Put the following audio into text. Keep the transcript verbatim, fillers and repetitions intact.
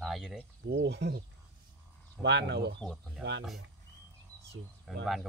หลายอยู่เด้ โอ้ ว่านเอาบ่ ปวดพุ่นแหล้ว ว่านบ่สูบ มันว่านก็